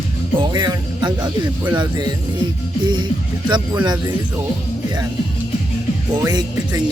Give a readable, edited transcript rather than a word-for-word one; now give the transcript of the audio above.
O ngayon, ang gagawin po natin, ihigpitan po natin ito. Ayan. O ihigpitan.